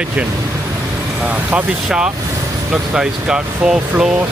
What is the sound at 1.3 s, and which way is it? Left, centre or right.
Speech, centre.